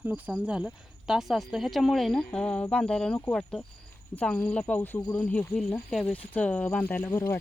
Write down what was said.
नुकसान झालं. तर असं असतं, ह्याच्यामुळे ना बांधायला नको वाटतं. चांगला पाऊस उघडून हे होईल ना त्यावेळेसच बांधायला बरं वाटतं.